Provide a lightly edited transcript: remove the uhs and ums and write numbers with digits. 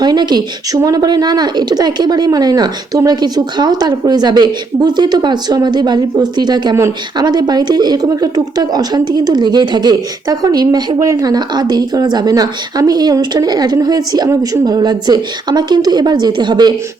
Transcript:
হয় নাকি? সুমনা বলে, না না, এটা তো একেবারেই মানায় না, তোমরা কিছু খাও তারপরে যাবে। বুঝতেই তো পারছো আমাদের বাড়ির পরিস্থিতিটা কেমন, আমাদের বাড়িতে এরকম একটা টুকটাক অশান্তি কিন্তু লেগেই থাকে। তখনই মেহেক বলে, না না, আর দেরি করা যাবে না, আমি এই অনুষ্ঠানে অ্যাটেন্ড হয়েছি, আমার ভীষণ ভালো লাগছে, আমার কিন্তু এবার যেতে হবে।